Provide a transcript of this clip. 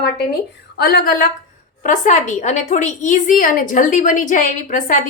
માટેની અલગ અલગ પ્રસાદી અને થોડી ઇઝી અને જલ્દી બની જાય એવી પ્રસાદી.